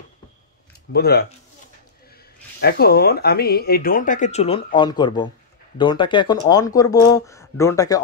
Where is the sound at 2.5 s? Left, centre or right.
Left.